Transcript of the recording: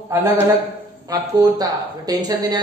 अलग अलग आपको टेंशन देने।